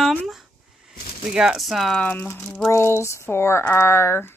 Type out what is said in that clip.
We got some rolls for our